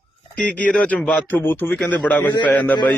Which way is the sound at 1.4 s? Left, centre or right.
Left.